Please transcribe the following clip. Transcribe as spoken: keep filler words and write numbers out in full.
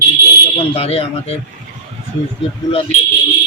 জল যখন বাড়ে, আমাদের সুইচ গেটগুলো দিয়ে জল।